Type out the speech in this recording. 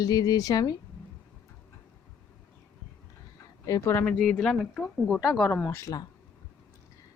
দিয়ে দিয়েছি আমি। এরপর আমি দিয়ে দিলাম একটু গোটা গরম মশলা।